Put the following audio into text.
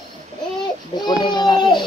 Kunin na natin.